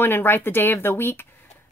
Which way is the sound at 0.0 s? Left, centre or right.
Left.